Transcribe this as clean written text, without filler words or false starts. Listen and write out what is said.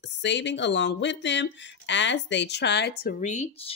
saving along with them as they try to reach.